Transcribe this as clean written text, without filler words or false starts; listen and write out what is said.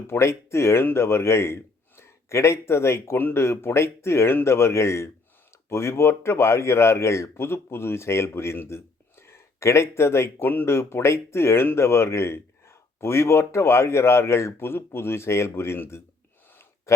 புடைத்து எழுந்தவர்கள், கிடைத்ததை கொண்டு புடைத்து எழுந்தவர்கள் புவி போற்ற வாழ்கிறார்கள் புது புது செயல் புரிந்து. கிடைத்ததை கொண்டு புடைத்து எழுந்தவர்கள் புவி போற்ற வாழ்கிறார்கள் புது புது செயல் புரிந்து.